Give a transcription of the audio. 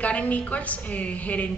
Karen Nichols, gerente.